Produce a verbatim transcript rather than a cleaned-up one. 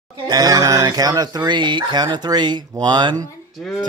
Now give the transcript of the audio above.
And on a count of three, count of three. One, Two.